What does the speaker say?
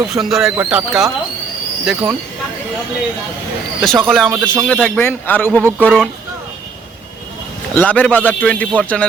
খুব সুন্দর একবার টাটকা, দেখুন। তো সকলে আমাদের সঙ্গে থাকবেন আর উপভোগ করুন লাভের বাজার 24 চ্যানেল।